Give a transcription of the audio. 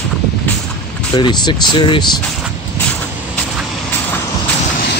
36 series.